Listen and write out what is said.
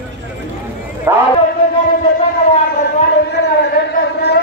రావాలి. చెప్పాను కదా, ప్రతి వాళ్ళు ఎందుకంటే లేట్ చేస్తున్నారు?